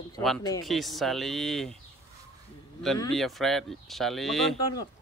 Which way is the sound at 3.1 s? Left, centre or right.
Centre.